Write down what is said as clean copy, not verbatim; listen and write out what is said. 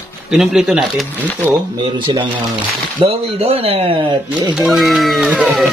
Kinumpleto natin. Ito, oh, mayroon silang Doughy Donut! Yay!